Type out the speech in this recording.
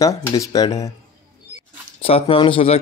का disc pad है। साथ में हमने सोचा।